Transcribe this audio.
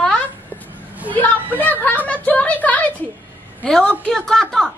ई अपने घर में चोरी करै छी। हे ओ के कहतो?